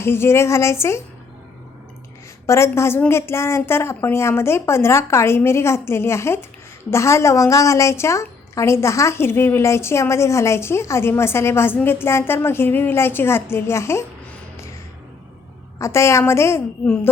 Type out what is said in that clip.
जिरे घालायचे. परत भाजून घेतल्यानंतर आपण यामध्ये 15 काळी मिरी घातलेली आहेत, 10 लवंगा घालायच्या आणि 10 हिरवी विलायची यामध्ये घालायची. आधी मसाले भाजून घेतल्यानंतर मग हिरवी विलायची घातलेली आहे. आता यामध्ये